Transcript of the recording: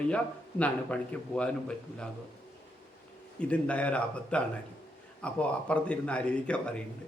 വയ്യ, എന്നാണ് പണിക്ക് പോകാനും പറ്റില്ല എന്ന് പറഞ്ഞു. ഇതുണ്ടായ ഒരു അബദ്ധമാണ്. അപ്പോൾ അപ്പുറത്തിരുന്ന് അരുവിക്ക പറയുന്നുണ്ട്.